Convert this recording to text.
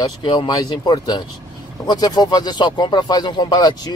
Acho que é o mais importante. Então, quando você for fazer sua compra, faz um comparativo.